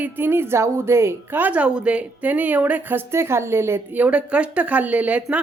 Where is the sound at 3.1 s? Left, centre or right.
Right.